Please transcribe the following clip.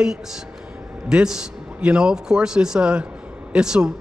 This, you know, of course, it's a